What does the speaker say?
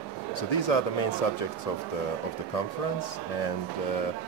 So these are the main subjects of the conference, and